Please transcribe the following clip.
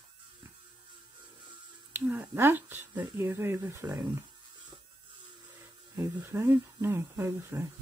Like that, that you've overflown. Overflown? No, overflown.